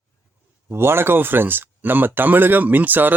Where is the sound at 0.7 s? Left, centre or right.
Right.